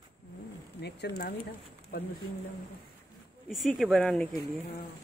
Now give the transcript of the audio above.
नेकचंद नाम ही था, पद्मश्री मिला उनको इसी के बनाने के लिए। हाँ।